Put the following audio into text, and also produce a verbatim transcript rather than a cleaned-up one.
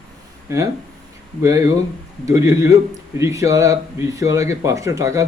হ্যাঁ, এবং ধরিয়ে দিল। রিক্সাওয়ালা রিক্সাওয়ালাকে পাঁচটা টাকা।